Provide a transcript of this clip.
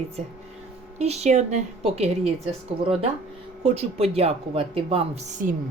І ще одне, поки гріється сковорода, хочу подякувати вам всім.